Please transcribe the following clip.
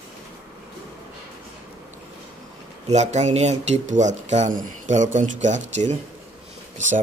Belakang ini yang dibuatkan balkon juga kecil, bisa.